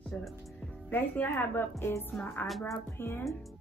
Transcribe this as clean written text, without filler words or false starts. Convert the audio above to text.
Shut up. Next thing I have up is my eyebrow pen.